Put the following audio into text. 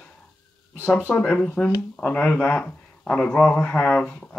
Subs aren't everything, I know that, and I'd rather have